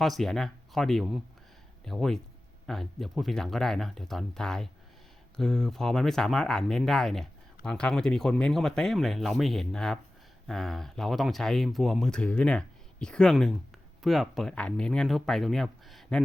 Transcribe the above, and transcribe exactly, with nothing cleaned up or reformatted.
ข้อเสียนะ ข้อดีผม เดี๋ยวพูดอ่าเดี๋ยวพูดทีหลังก็ได้นะ เดี๋ยวตอนท้าย คือพอมันไม่สามารถอ่านเม้นต์ได้เนี่ย บางครั้งมันจะมีคนเม้นต์เข้ามาเต็มเลย เราไม่เห็นนะครับอ่าเราก็ต้องใช้ตัวมือถือเนี่ยอีกเครื่องหนึ่งเพื่อเปิดอ่านเม้นต์งั้นทั่วไปตรงเนี้ยแนะ